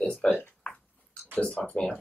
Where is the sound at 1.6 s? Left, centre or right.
Left.